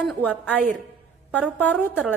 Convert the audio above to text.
Uap air. Paru-paru terletak.